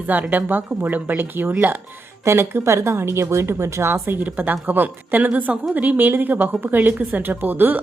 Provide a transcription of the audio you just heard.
போலீசாரிடம் வாக்குமூலம் வழங்கியுள்ளார். தனக்கு பர்தா அணிய வேண்டும் என்ற ஆசை இருப்பதாகவும் தனது சகோதரி மேலதிக வகுப்புகளுக்கு சென்றபோது